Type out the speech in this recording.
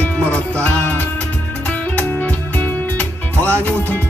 Itt maradtál. Alányultunk.